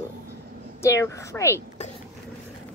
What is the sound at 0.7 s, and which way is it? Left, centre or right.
Speech, centre.